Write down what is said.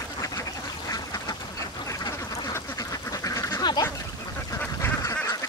ហត់ទេ?